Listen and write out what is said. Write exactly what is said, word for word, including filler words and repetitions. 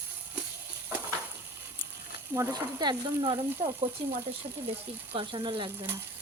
মটরশুঁটিটা একদম নরম তো, কচি মটরশুঁটি বেশি কষানো লাগবে না।